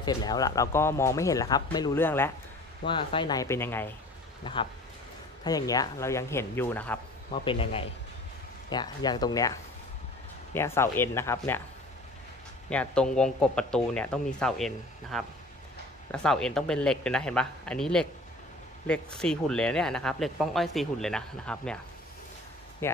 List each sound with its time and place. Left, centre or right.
0.0 s speech: centre
5.4 s speech: centre
7.2 s a man's voice: centre
12.6 s speech: centre